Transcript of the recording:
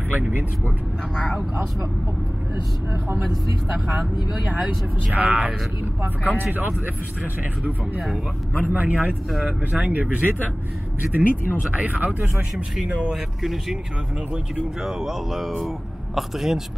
Alleen de wintersport. Nou, maar ook als we gewoon met het vliegtuig gaan, je wil je huis even schoon, alles inpakken. Vakantie is altijd even stressen en gedoe van tevoren. Maar dat maakt niet uit. We zijn er, we zitten. We zitten niet in onze eigen auto, zoals je misschien al hebt kunnen zien. Ik zal even een rondje doen zo. Hallo. Achterin.